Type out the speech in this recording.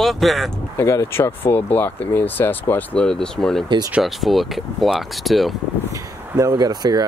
I got a truck full of block that me and Sasquatch loaded this morning. His truck's full of blocks too. Now we got to figure out